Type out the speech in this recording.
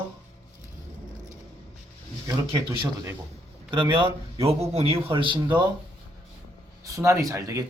이렇게 두셔도 되고, 그러면 이 부분이 훨씬 더 순환이 잘 되겠죠.